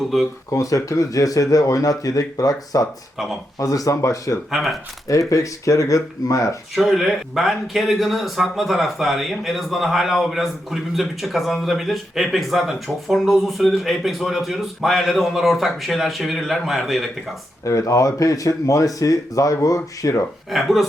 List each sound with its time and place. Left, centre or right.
0.1 s speech: centre
0.5 s speech: left
3.6 s speech: left
4.5 s speech: centre
5.3 s speech: left
6.7 s speech: centre
17.7 s speech: left
20.5 s speech: centre